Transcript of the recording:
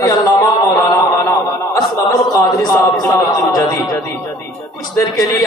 अल्लामा मौलाना असलमुल कादरी साहब अमजदी कुछ देर के लिए।